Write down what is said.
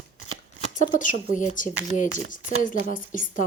Co potrzebujecie wiedzieć? Co jest dla Was istotne?